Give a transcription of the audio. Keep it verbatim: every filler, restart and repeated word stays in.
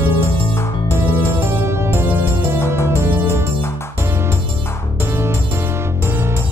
(no speech)